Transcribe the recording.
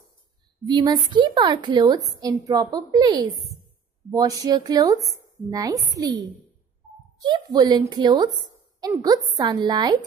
We must keep our clothes in proper place. Wash your clothes nicely. Keep woolen clothes in good sunlight.